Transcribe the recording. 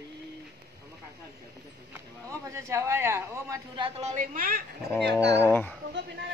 Oh, bahasa Jawa ya. Oh, Madura Telok Lima. Oh. Monggo.